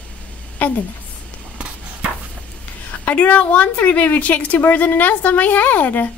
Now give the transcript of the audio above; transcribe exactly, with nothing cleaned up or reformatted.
And a nest. I do not want three baby chicks, two birds, and a nest on my head.